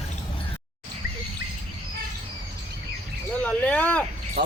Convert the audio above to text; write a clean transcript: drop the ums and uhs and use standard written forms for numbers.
અલે લાલ્યા.